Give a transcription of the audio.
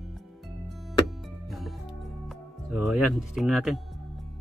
Yan. So ayan, testing natin.